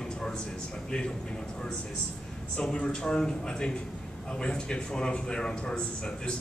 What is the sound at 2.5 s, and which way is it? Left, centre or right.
A man's voice, centre.